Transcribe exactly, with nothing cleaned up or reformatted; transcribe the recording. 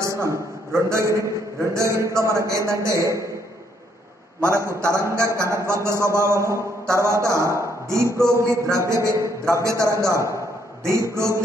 చేస్తున్నాం రెండో యూనిట్. రెండో యూనిట్లో మనకు ఏంటంటే మనకు తరంగ కణద్వంద్వ స్వభావము, తర్వాత డీప్రోగ్లీ ద్రవ్య ద్రవ్య తరంగాలు, డీప్రోగ్లీ.